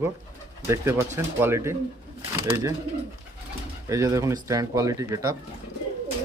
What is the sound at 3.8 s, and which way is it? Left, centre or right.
Speech, centre.